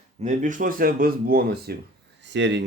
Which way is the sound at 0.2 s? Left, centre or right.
Right.